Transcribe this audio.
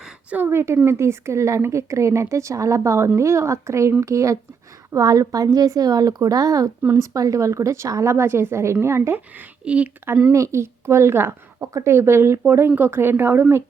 So వీటిని తీసుకెళ్ళడానికి crane అయితే చాలా బాగుంది. ఆ క్రేన్కి వాళ్ళు పనిచేసే వాళ్ళు కూడా, మున్సిపాలిటీ వాళ్ళు కూడా చాలా బాగా చేశారండి. అంటే ఈ అన్నీ ఈక్వల్గా ఒకటి వెళ్ళిపోవడం, ఇంకో క్రేన్ రావడం.